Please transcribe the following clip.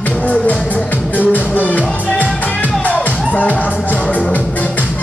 Nhớ.